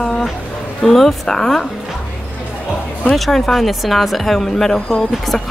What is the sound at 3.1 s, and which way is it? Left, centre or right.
A woman's voice, centre.